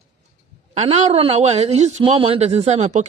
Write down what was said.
I now run away. I use small money that's inside my pocket.